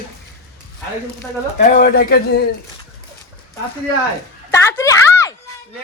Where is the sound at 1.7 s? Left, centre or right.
Left.